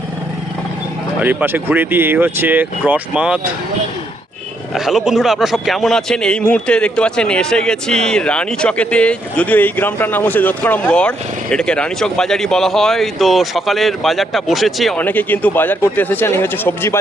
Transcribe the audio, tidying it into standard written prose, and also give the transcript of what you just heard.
আর এই পাশে ঘুরে দিয়ে এই হচ্ছে ক্রস বাঁধ। হ্যালো বন্ধুরা, আপনারা সব কেমন আছেন? এই মুহূর্তে দেখতে পাচ্ছেন এসে গেছি রানীচকেতে। যদিও এই গ্রামটার নাম হচ্ছে জোতকরমগড়, এটাকে রানীচক বাজারই বলা হয়। তো সকালের বাজারটা বসেছে, অনেকে কিন্তু বাজার করতে এসেছেন। এই হচ্ছে সবজি।